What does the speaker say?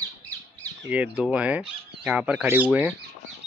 ये दो हैं यहाँ पर खड़े हुए हैं।